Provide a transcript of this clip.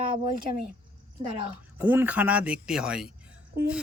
বলছি আমি, দাঁড়াও। কোনখানা দেখতে হয়? কোন।